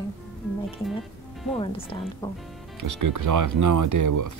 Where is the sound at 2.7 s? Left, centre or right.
Right.